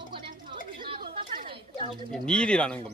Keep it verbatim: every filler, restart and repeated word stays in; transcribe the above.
이 닐이라는 겁니다.